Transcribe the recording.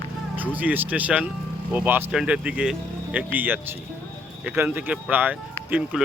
ঝুজি station ও বাস স্ট্যান্ডের দিকে এগিয়ে যাচ্ছি। এখান থেকে প্রায় 3 কিলোমিটার।